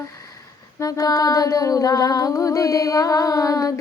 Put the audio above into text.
नका दलू लागू देवा.